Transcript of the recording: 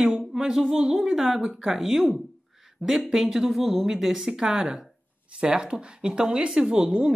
Mas o volume da água que caiu depende do volume desse cara, certo? Então, esse volume